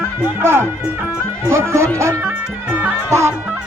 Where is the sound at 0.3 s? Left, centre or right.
Right.